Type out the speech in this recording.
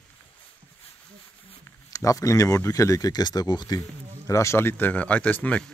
Լավ կլինի, որ դուք էլ եկեք այստեղ ուխտի։ Հրաշալի տեղ է։ Այ տեսնում եք։